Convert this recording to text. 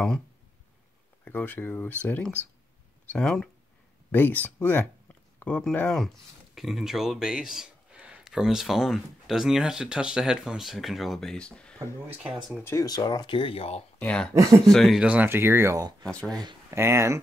I go to settings, sound, bass. Look at that. Go up and down. Can control the bass from his phone. Doesn't even have to touch the headphones to control the bass. Put noise canceling too, so I don't have to hear y'all. Yeah, so he doesn't have to hear y'all. That's right. And